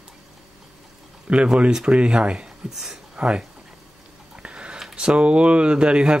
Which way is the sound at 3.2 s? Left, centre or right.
Centre.